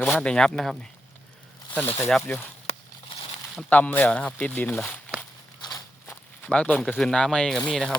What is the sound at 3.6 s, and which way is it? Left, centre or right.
Speech, left.